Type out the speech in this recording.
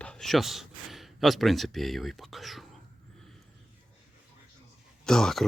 Щас, в принципі, я його і покажу. Так.